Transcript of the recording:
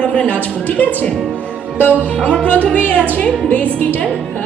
আমরা নাচবো, ঠিক আছে? তো আমার প্রথমেই আছে বেস গিটার।